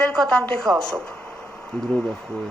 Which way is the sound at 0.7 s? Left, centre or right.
Right.